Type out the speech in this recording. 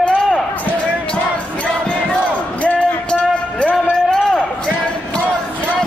ろ。原発やめろ。